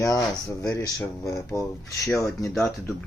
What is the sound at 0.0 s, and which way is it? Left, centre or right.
Speech, left.